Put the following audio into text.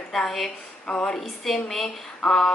है और इससे मैं।